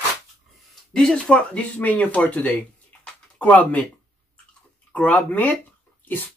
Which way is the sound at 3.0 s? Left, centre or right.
Left.